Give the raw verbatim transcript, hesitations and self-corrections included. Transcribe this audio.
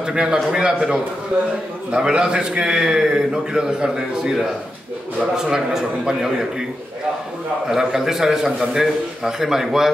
Terminar la comida, pero la verdad es que no quiero dejar de decir a, a la persona que nos acompaña hoy aquí, a la alcaldesa de Santander, a Gema Igual.